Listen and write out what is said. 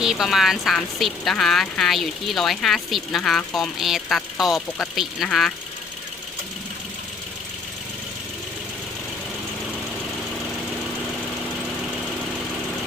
ที่ประมาณ 30 นะคะ high อยู่ที่ 150 นะคะ คอมแอร์ตัดต่อปกตินะคะ